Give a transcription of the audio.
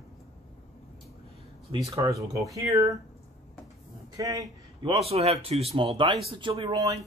So these cards will go here. Okay. You also have two small dice that you'll be rolling.